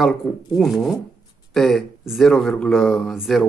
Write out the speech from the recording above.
Egal cu 1 pe 0,01.